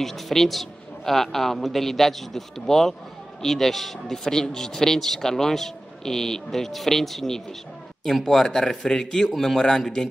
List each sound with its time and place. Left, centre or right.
0.0 s a woman's voice: centre